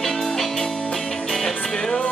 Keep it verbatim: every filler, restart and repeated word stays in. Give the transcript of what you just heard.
And still.